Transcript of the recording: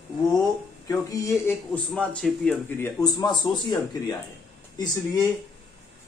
वो क्योंकि ये एक ऊष्माक्षेपी अभिक्रिया, ऊष्माशोषी अभिक्रिया है, इसलिए।